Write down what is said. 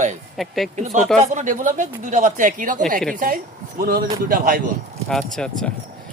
একটা একটু ছোট। কিন্তু বাচ্চা কোনো ডেভেলপমেন্ট, দুটা বাচ্চা একই রকম, একই সাইজ, মনে হবে যে দুটা ভাই বোন। আচ্ছা আচ্ছা।